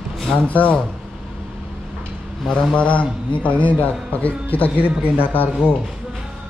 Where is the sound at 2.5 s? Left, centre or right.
Left.